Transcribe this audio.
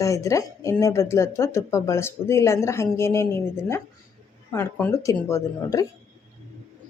ಇದ್ದರೆ ಎಣ್ಣೆ ಬದಲು ಅಥವಾ ತುಪ್ಪ ಬಳಸ್ಬೋದು, ಇಲ್ಲಾಂದ್ರೆ ಹಾಗೇನೆ ನೀವು ಇದನ್ನು ಮಾಡಿಕೊಂಡು ತಿನ್ಬೋದು ನೋಡಿರಿ.